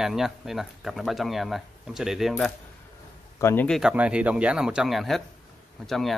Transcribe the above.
Nha. Đây nè, cặp này 300.000 này, em sẽ để riêng ra. Còn những cái cặp này thì đồng giá là 100.000 hết, 100.000.